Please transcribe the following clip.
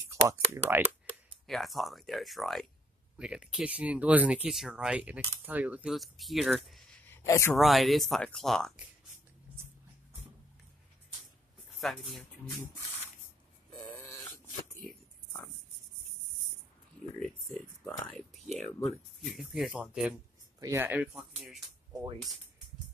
Clock's right. I got a clock right there, it's right. I got the kitchen, doors in the kitchen are right, and I can tell you, if you look at the computer, that's right, it is 5 o'clock. 5 in the afternoon. Computer, it says 5 p.m. The computer's a lot dim. But yeah, every clock in here is always.